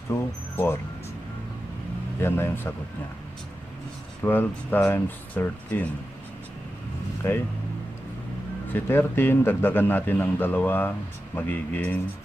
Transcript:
2, 4. Yan na yung sagot niya. 12 times 13. Okay? Si 13, dagdagan natin ng dalawa, magiging